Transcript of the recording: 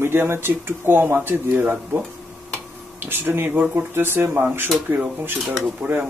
মিডিয়ামের চেয়ে একটু কম আঁচে দিয়ে রাখবো, সেটা নির্ভর করতেছে মাংস কিরকম সেটার উপরে।